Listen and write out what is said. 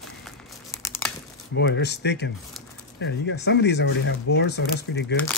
Boy, they're sticking. Yeah, you got some of these already have bores, so that's pretty good.